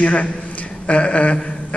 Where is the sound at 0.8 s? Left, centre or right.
Left.